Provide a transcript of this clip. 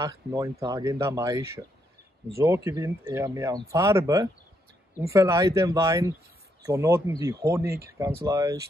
8, 9 Tage in der Maische. Und so gewinnt er mehr an Farbe und verleiht dem Wein so Noten wie Honig, ganz leicht.